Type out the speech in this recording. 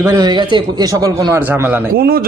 হয়ে গেছে, এ সকল কোনো আর ঝামেলা নেই। কোনো।